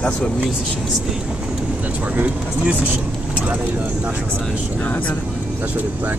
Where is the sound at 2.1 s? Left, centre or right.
Right.